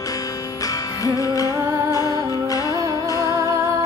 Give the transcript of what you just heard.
Oh.